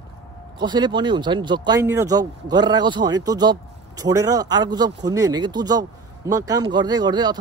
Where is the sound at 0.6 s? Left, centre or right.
Centre.